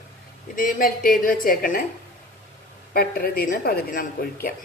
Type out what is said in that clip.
ഇത് മെൽറ്റ് ചെയ്ത് വെച്ചേക്കണേ ബട്ടർ ഇതിൽ നിന്ന് പകുതി നമുക്ക് ഒഴിക്കാം.